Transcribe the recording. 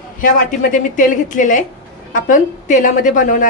ह्या वाटीमध्ये मी तेल घेतलेलं आहे. आपण तेलामध्ये बनवणार.